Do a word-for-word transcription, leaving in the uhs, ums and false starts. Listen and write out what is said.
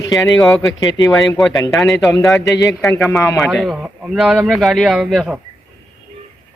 ક્યાં નહીં હોય કે ખેતીવાડી કોઈ ધંધા નહીં તો અમદાવાદ જઈએ તને કમાવા માટે. અમદાવાદ અમને ગાડી આવે, બેસો.